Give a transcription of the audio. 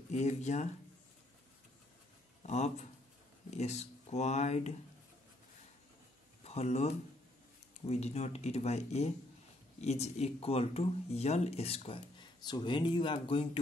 Area of squared floor, we denote it by A, is equal to L square. So when you are going to